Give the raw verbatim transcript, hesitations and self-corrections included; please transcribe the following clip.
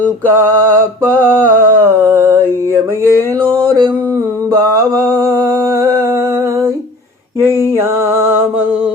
காப்பாய் எமையேலோரும் பாவாய். எய்யாமல்.